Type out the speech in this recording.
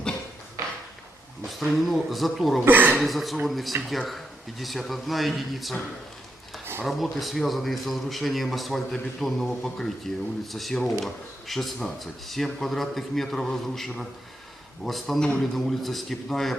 Устранено заторов в канализационных сетях 51 единица. Работы, связанные с разрушением асфальтобетонного покрытия, улица Серова, 16, 7 квадратных метров разрушено. Восстановлена улица Степная.